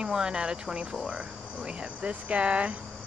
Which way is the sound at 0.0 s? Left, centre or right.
Centre.